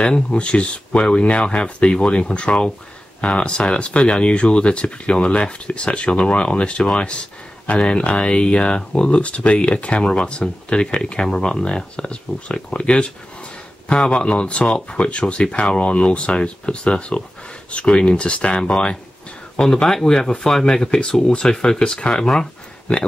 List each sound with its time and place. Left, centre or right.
0.0 s speech: left